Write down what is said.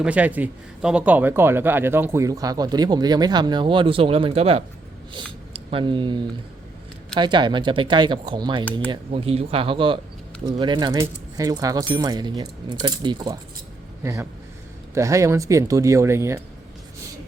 ไม่ใช่สิ ต้องประกอบไว้ก่อนแล้วก็อาจจะต้องคุยกับลูกค้าก่อน ตัวนี้ผมจะยังไม่ทำนะ เพราะว่าดูทรงแล้วมันก็แบบ มัน ค่าใช้จ่ายมันจะไปใกล้กับของใหม่อะไรเงี้ย บางทีลูกค้าเขาก็แนะนำให้ลูกค้าเขาซื้อใหม่อะไรเงี้ย มันก็ดีกว่า นะครับ แต่ถ้ายังมันเปลี่ยนตัวเดียวอะไรเงี้ย